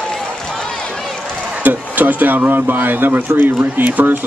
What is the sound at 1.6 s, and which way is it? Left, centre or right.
Speech, right.